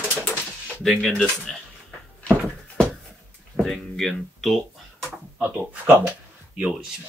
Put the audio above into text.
電源ですね。電源と、あと負荷も用意しま